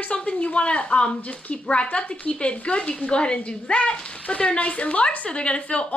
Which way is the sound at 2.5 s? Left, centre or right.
Left.